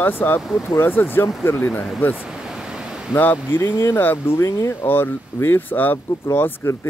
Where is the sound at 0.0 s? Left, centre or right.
Left.